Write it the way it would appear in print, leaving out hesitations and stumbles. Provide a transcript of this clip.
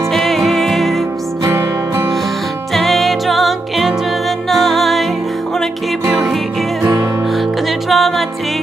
Day drunk into the night, wanna keep you here, 'cause you dry my tears.